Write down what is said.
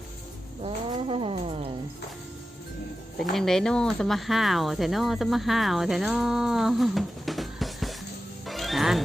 โอ้ เป็นยังไงน้อ สมาห้าวแท้น้อ สมาห้าวแท้น้อ นั่น